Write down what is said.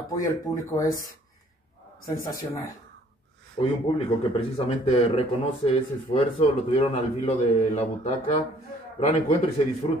Apoyo del público es sensacional. Hoy un público que precisamente reconoce ese esfuerzo, lo tuvieron al filo de la butaca. Gran encuentro y se disfruta.